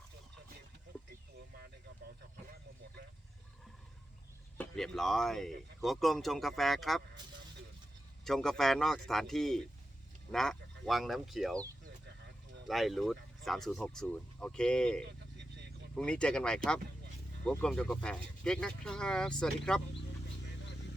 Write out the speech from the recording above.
เรียบร้อย หัวกลมชงกาแฟครับ ชงกาแฟนอกสถานที่ณวังน้ำเขียว ไล่รูท3060 โอเค พรุ่งนี้เจอกันใหม่ครับ หัวกลมชงกาแฟเก๊กนะครับ สวัสดีครับ